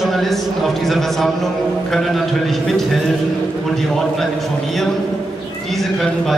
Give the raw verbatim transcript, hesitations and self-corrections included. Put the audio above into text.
Journalisten auf dieser Versammlung können natürlich mithelfen und die Ordner informieren. Diese können bei